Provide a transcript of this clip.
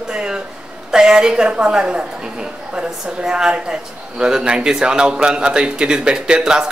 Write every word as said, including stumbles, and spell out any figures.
तयारी करपाक लागला आतां परत सगळ्या आर्टाची. नायन्टी सेवना उपरांत आतां इतके दीस बेश्टे त्रास.